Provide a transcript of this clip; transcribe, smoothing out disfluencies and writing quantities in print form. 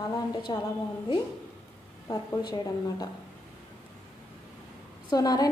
చాలా అంటే చాలా బాగుంది, పర్పుల్ షేడ్ అనమాట. సో నారాయణ.